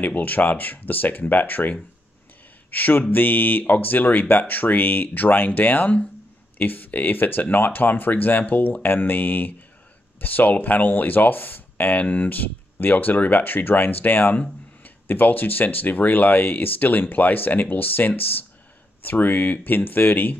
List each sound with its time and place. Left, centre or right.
0.0 s speech: left